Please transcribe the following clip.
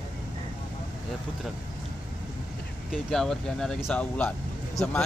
Ya food truck. Kayak iki awar diana lagi sawulan. Sama.